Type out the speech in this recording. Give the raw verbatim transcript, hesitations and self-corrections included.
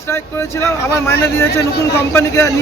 Strike করেছিলাম, আবার মাইনে দিয়েছে নতুন কোম্পানিকে।